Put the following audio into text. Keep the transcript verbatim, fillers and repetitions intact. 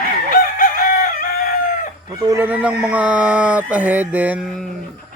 Putulan na ng mga tahe, then.